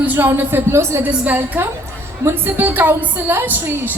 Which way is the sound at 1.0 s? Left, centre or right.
Right.